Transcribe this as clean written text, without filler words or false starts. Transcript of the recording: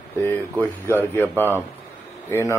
تے کوشش کر کے آپاں ایہناں۔